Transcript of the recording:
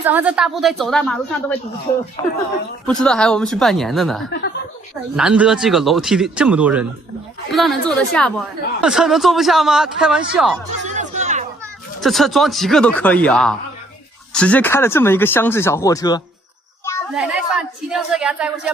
咱们这大部队走在马路上都会堵车。不知道还有我们去拜年的呢。难得这个楼梯里这么多人，不知道能坐得下不？这车能坐不下吗？开玩笑，这车装几个都可以啊！直接开了这么一个厢式小货车。奶奶上骑电动车给他载过去。